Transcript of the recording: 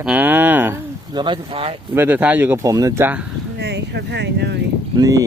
เหลือใบสุดท้าย ใบสุดท้ายอยู่กับผมนะจ๊ะ ไหนเขาถ่ายหน่อย นี่